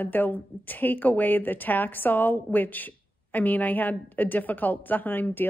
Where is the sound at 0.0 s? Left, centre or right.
Left.